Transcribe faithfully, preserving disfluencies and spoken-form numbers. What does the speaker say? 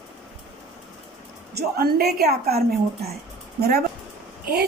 जो अंडे के आकार में होता है, बराबर। ये।